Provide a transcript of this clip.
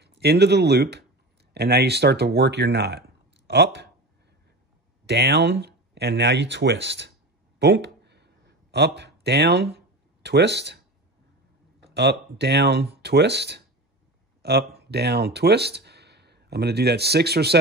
Into the loop, and now you start to work your knot. Up, down, and now you twist. Boom. Up, down, twist. Up, down, twist. Up, down, twist. I'm going to do that 6 or 7.